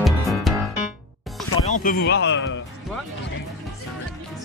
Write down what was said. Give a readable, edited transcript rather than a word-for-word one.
Florian, on peut vous voir.